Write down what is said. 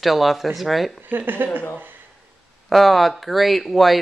Still off this, right? I don't know. Oh, great white.